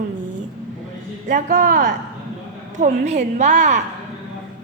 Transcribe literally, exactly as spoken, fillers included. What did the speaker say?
รงนี้ แล้วก็ผมเห็นว่า